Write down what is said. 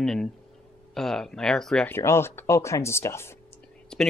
And my arc reactor, all kinds of stuff. It's been